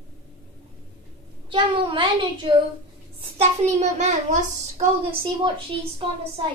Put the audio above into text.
General Manager Stephanie McMahon. Let's go to see what she's going to say.